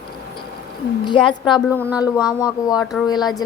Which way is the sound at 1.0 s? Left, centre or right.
Centre.